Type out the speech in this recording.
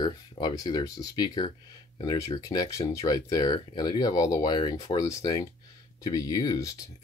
Obviously there's the speaker and there's your connections right there. And I do have all the wiring for this thing to be used.